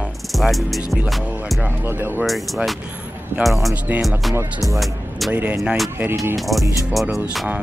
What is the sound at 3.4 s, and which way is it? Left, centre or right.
Speech, centre.